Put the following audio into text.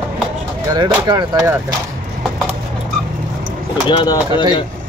گریڈر کانے تیار کر۔ سجاد آ۔